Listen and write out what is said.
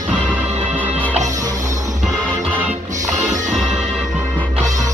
(no speech)